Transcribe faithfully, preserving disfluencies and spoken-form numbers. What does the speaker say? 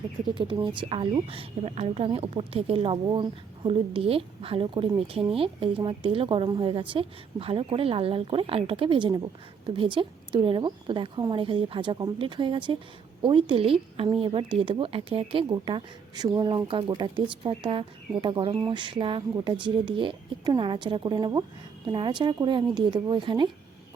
থেকে কেটে নিয়েছি আলু। এবার আলুটা আমি ওপর থেকে লবণ হলুদ দিয়ে ভালো করে মেখে নিয়ে, এদিকে আমার তেলও গরম হয়ে গেছে, ভালো করে লাল লাল করে আলুটাকে ভেজে নেব। তো ভেজে তুলে নেব। তো দেখো আমার এখানে ভাজা কমপ্লিট হয়ে গেছে। ওই তেলেই আমি এবার দিয়ে দেবো একে একে গোটা শুকনো লঙ্কা, গোটা তেজপাতা, গোটা গরম মশলা, গোটা জিরে দিয়ে একটু নাড়াচাড়া করে নেব। তো নাড়াচাড়া করে আমি দিয়ে দেবো এখানে।